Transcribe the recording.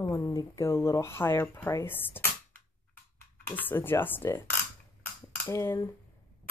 I wanted to go a little higher priced. Just adjust it. In.